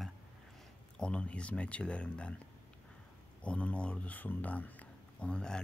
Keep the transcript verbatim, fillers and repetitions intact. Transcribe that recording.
Onun hizmetçilerinden, onun ordusundan, onun